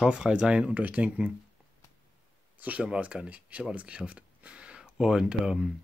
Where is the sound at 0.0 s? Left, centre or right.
Centre.